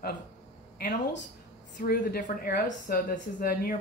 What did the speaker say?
of animals through the different eras. So this is the